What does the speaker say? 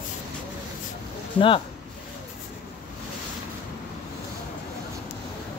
Na.